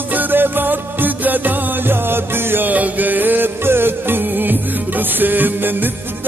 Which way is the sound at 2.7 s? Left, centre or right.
Right.